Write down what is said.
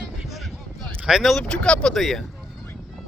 Хай на Липчука подає.